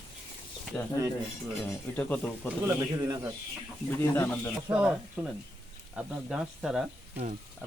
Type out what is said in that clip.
এটা কত কত? ওগুলো বেশি দিই না স্যার। বেশি আনন্দ না। শুনেন, আপনার ঘাস ছাড়া।